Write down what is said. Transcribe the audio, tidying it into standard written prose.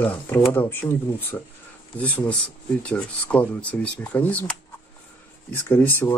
Да, провода вообще не гнутся. Здесь у нас, видите, складывается весь механизм. И, скорее всего,